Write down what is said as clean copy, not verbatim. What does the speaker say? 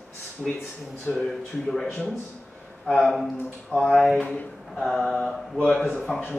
Splits into two directions. I work as a functional